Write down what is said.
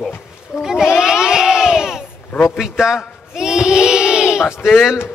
Juguetes. ¿Ropita? Sí. ¿Pastel?